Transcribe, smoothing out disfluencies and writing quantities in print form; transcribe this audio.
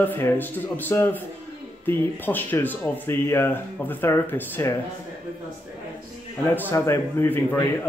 Here is to observe the postures of the therapists here. I notice how they're moving very